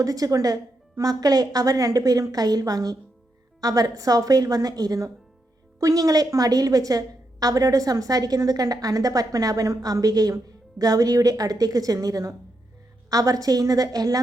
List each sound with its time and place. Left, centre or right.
0.0 s a woman's voice: right